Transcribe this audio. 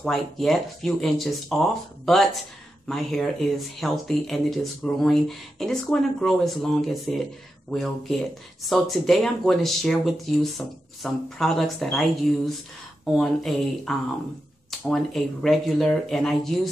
Quite yet, a few inches off, but my hair is healthy and it is growing, and it's going to grow as long as it will get. So today I'm going to share with you some products that I use on a regular, and I use